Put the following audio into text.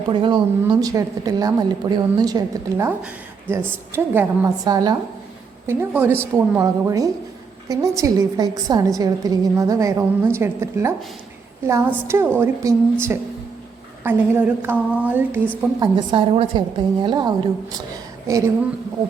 പൊടികളൊന്നും ചേർത്തിട്ടില്ല, മല്ലിപ്പൊടി ഒന്നും ചേർത്തിട്ടില്ല. ജസ്റ്റ് ഗരം മസാല, പിന്നെ ഒരു സ്പൂൺ മുളക് പൊടി, പിന്നെ ചില്ലി ഫ്ലേക്സ് ആണ് ചേർത്തിരിക്കുന്നത്. വേറെ ഒന്നും ചേർത്തിട്ടില്ല. ലാസ്റ്റ് ഒരു പിഞ്ച് അല്ലെങ്കിൽ ഒരു 1/4 ടീസ്പൂൺ പഞ്ചസാര കൂടെ ചേർത്ത് കഴിഞ്ഞാൽ ആ ഒരു എരിവും.